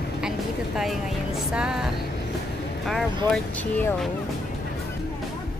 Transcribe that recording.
Andito tayo ngayon sa Harbor Chill.